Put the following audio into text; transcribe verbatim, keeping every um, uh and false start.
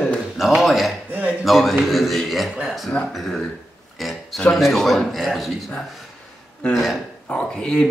Nå ja. Det er rigtigt. Nå, hvad hedder det? Ja. Så, hvad hedder det? Ja, sådan er Sådan er historien. historien. Ja, præcis. Ja. Okay.